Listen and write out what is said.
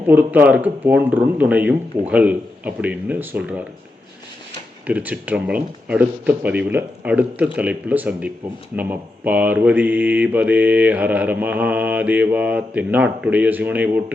பொறுத்தார்க்கு போன்றும் துணையும் புகழ் அப்படின்னு சொல்கிறார். திருச்சிற்றம்பலம். அடுத்த பதிவில் அடுத்த தலைப்பில் சந்திப்போம். நம பார்வதி பதே. ஹர ஹர மகாதேவா. தென்னாட்டுடைய சிவனை போற்றி.